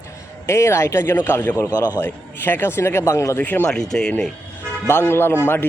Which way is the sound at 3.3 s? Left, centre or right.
Left.